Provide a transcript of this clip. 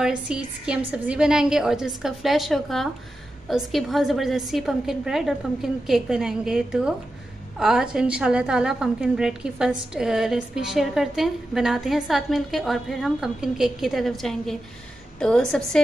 और सीड्स की हम सब्ज़ी बनाएंगे और जिसका फ्लैश होगा उसकी बहुत ज़बरदस्ती पम्पकिन ब्रेड और पम्पकिन केक बनाएंगे। तो आज इंशाअल्लाह ताला पम्पकिन ब्रेड की first recipe share करते हैं, बनाते हैं साथ मिलके, और फिर हम पम्पकिन केक की तरफ जाएंगे। तो सबसे